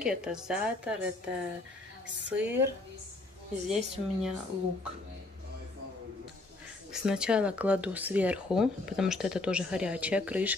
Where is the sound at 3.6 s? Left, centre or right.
Centre.